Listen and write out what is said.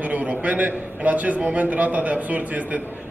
Europene. În acest moment rata de absorbție este